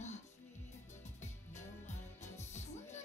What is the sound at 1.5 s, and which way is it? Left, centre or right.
Music, left.